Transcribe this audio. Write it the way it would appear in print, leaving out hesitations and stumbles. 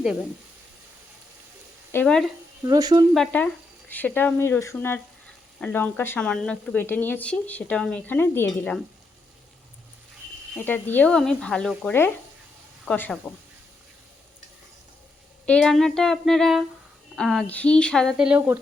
দেবেন। এবার রসুন বাটা, সেটা আমি রসুন আর লঙ্কা সামান্য একটু বেটে নিয়েছি, সেটাও আমি এখানে দিয়ে দিলাম। এটা দিয়েও আমি ভালো করে কষাবো। এই রান্নাটা আপনারা ঘি সাদা তেলেও করতে।